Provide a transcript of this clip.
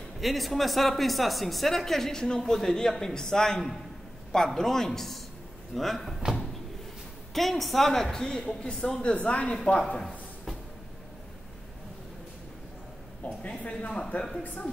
Eles começaram a pensar assim: será que a gente não poderia pensar em padrões? Não é? Quem sabe aqui o que são design patterns? Bom, quem fez minha matéria tem que saber.